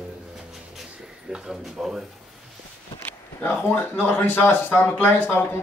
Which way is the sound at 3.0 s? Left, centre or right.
Left.